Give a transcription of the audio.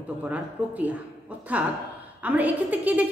করার প্রক্রিয়া। অর্থাৎ আমরা এক্ষেত্রে কি দেখি?